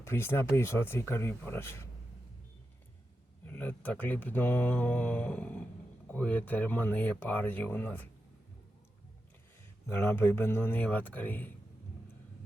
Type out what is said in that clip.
ફીસના પૈસાથી કરવી પડે છે. એટલે તકલીફનો કોઈ અત્યારે મને એ પાર જેવું નથી. ઘણા ભાઈબંધોને એ વાત કરી.